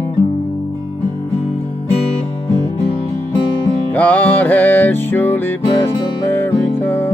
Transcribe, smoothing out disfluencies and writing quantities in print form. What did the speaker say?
God has surely blessed America.